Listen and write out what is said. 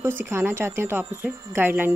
को सिखाना चाहते हैं तो आप उसे गाइडलाइन।